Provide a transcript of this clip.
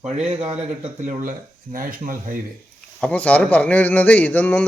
പഴയ കാലഘട്ടത്തിലുള്ള national highway. അപ്പോൾ sir പറഞ്ഞു വരുന്നത് ഇതൊന്നും